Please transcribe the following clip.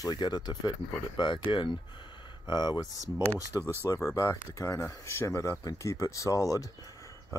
Get it to fit and put it back in with most of the sliver back to kind of shim it up and keep it solid.